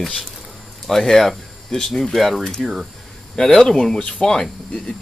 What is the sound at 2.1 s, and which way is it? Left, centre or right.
Speech, centre.